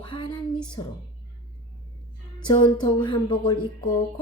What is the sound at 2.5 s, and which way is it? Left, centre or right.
A woman's voice, centre.